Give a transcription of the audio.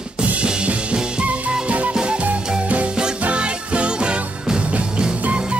Goodbye, cruel world.